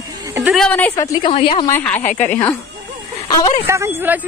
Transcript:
दुर्गा बनाइस पतली कमरिया, मैं हाय हाय करे हाँ। आवर एक झूला।